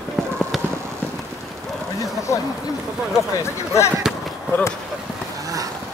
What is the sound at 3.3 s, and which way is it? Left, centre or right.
Speech, left.